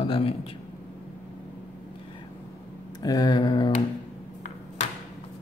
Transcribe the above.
Aproximadamente.